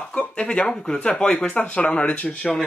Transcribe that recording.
E vediamo che cosa c'è. Poi questa sarà una recensione.